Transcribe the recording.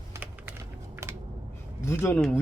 누전은.